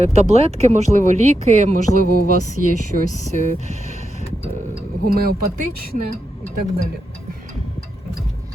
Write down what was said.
Таблетки, можливо, ліки, можливо, у вас є щось гомеопатичне і так далі.